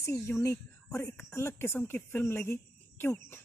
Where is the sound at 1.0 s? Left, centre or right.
Left.